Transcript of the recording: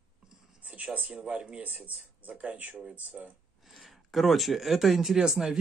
Сейчас январь месяц заканчивается. Короче, это интересное.